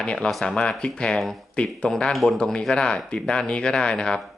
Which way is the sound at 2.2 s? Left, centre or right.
Centre.